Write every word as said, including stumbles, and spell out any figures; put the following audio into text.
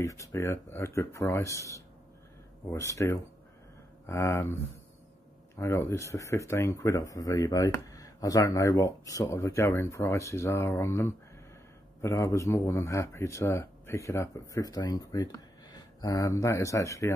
To be a, a good price or a steal. Um, I got this for fifteen quid off of eBay. I don't know what sort of the going prices are on them, but I was more than happy to pick it up at fifteen quid. Um, that is actually